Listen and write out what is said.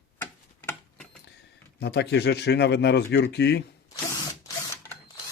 Na takie rzeczy, nawet na rozbiórki.